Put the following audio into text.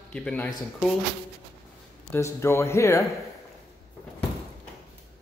Keep it nice and cool. This door here.